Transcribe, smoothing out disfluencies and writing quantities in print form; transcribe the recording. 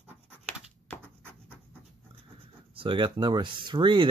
So I got the number 3.